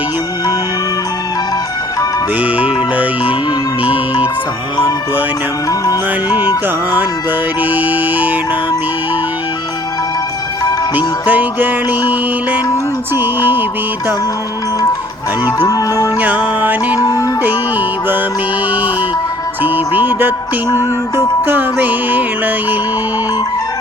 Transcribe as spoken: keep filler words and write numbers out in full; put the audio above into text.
വേളയിൽ നീ സാന്ത്വനം നൽകാൻ വരേണമേ. നിൻ കൈകളിലെൻ ജീവിതം നൽകുന്നു ഞാനെൻ ദൈവമേ. ജീവിതത്തിൻ ദുഃഖവേളയിൽ.